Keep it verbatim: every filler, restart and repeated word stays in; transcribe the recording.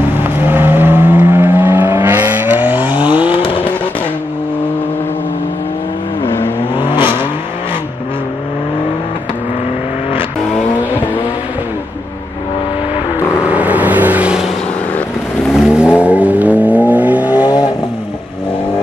(no speech)